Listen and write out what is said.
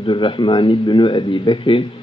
Abdurrahman ibn Ebi Bekrin.